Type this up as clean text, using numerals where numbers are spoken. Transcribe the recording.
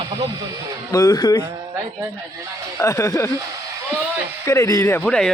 พัดลมส่วนตัว บื้อ ได้ ก็ได้ดีเนี่ยผู้ใด